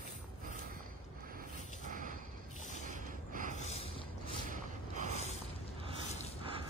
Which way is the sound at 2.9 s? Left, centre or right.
Right.